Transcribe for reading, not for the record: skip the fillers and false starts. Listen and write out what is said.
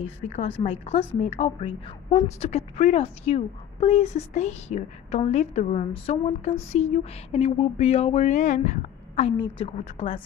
Because my classmate Aubrey wants to get rid of you. Please stay here. Don't leave the room. Someone can see you and it will be our end. I need to go to class.